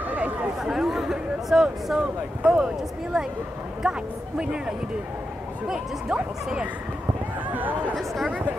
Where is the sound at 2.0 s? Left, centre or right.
Centre.